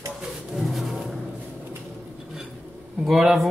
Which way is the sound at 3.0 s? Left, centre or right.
Centre.